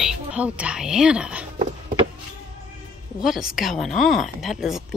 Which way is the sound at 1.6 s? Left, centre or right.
Right.